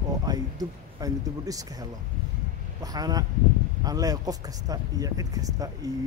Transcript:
Oo aynu dib u dhis ka helo. Waxaana aan leeyahay qof kasta iyo cid kasta iyo.